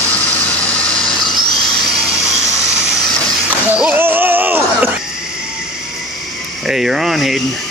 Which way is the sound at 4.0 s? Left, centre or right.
Right.